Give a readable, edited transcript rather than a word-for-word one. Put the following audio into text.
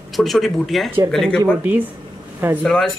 छोटी छोटी बूटियां हैं गले के ऊपर। बूटीज। हाँ जी। सलवार।